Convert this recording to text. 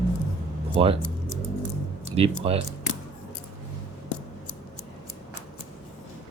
Point, deep point.